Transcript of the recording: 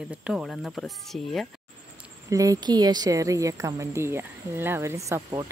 ചെയ്തിട്ട് ഓളൊന്ന് പ്രസ് ചെയ്യുക, ലൈക്ക് ചെയ്യുക, ഷെയർ ചെയ്യുക, കമൻറ്റ് ചെയ്യുക. എല്ലാവരും സപ്പോർട്ട്.